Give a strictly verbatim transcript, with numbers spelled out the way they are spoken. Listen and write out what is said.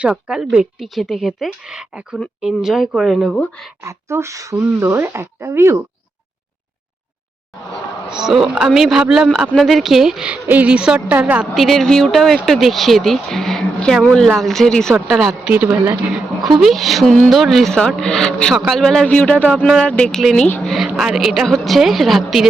সকাল বেডটি খেতে খেতে এখন এনজয় করে নেব এত সুন্দর একটা ভিউ। সো আমি ভাবলাম আপনাদেরকে এই রিসর্টটার রাত্রিরের ভিউটাও একটু দেখিয়ে দিই, কেমন লাগছে রিসর্টটা রাত্রির বেলায়। খুবই সুন্দর রিসর্ট। সকালবেলার ভিউটা তো আপনারা দেখলেনই, আর এটা হচ্ছে রাত্রিরের।